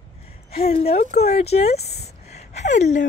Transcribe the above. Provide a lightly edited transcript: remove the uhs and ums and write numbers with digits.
Hello, gorgeous. Hello,